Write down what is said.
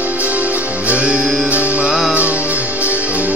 A million miles.